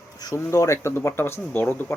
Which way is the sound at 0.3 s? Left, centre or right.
Left.